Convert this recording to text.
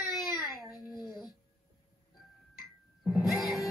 My eye on you.